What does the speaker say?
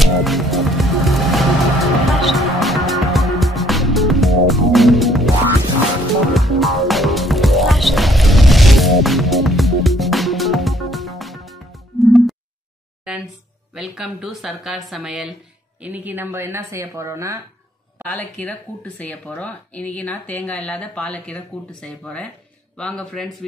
Friends, welcome to Sarkar சமையல். இன்னைக்கு நம்ம என்ன செய்ய போறோம்னா பாலக்கீரை கூட்டு செய்ய போகிறோம். இன்னைக்கு நான் தேங்காய் இல்லாத பாலக்கீரை கூட்டு செய்ய போகிறேன். வாங்க ஃப்ரெண்ட்ஸ்.